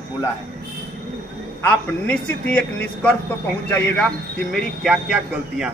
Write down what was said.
बोला है। आप निश्चित ही एक निष्कर्ष पर पहुंच जाइएगा कि मेरी क्या क्या गलतियां।